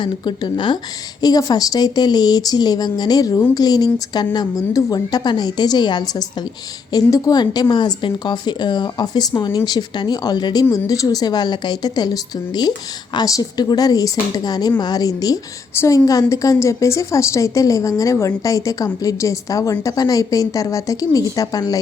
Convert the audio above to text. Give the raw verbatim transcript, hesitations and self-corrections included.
అనుకుంటున్నా. ఇక ఫస్ట్ అయితే లేచి లేవంగానే రూమ్ క్లీనింగ్స్ కన్నా ముందు వంట పని అయితే చేయాల్సి వస్తుంది. ఎందుకు అంటే మా husband coffee office morning shift అని ఆల్రెడీ ముందు చూసే వాళ్ళకైతే తెలుస్తుంది. ఆ షిఫ్ట్ కూడా రీసెంట్గానే మారింది. సో ఇంకా అందుకని చెప్పేసి ఫస్ట్ అయితే లేవంగానే వంట అయితే కంప్లీట్ చేస్తా. వంట పని అయిపోయిన తర్వాతకి మిగతా పనులు.